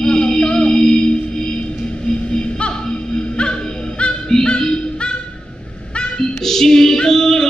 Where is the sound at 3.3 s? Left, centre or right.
Left.